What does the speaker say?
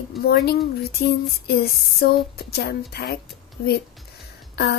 Morning routines is so jam-packed with